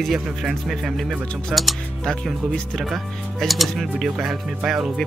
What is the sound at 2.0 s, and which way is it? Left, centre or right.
Speech, centre.